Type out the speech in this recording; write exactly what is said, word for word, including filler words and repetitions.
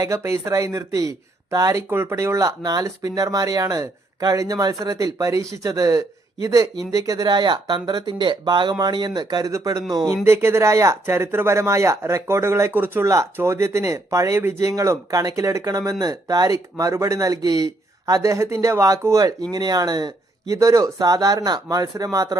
ഏക പേസറായി നിർത്തി താരിഖ് ഉൾപ്പെടെയുള്ള നാല് സ്പിന്നർമാരെയാണ് കഴിഞ്ഞ മത്സരത്തിൽ പരീക്ഷിച്ചത്. ഇത് ഇന്ത്യക്കെതിരായ തന്ത്രത്തിന്റെ ഭാഗമാണ് എന്ന് കരുതപ്പെടുന്നു. ഇന്ത്യക്കെതിരായ ചരിത്രപരമായ റെക്കോർഡുകളെക്കുറിച്ചുള്ള ചോദ്യത്തിന് പഴയ വിജയങ്ങളും കണക്കിലെടുക്കണമെന്ന് താരിഖ് മറുപടി നൽകി. അദ്ദേഹത്തിന്റെ വാക്കുകൾ ഇങ്ങനെയാണ്: ഇതൊരു സാധാരണ മത്സരം മാത്രം.